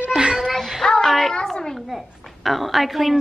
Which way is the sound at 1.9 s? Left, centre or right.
Centre.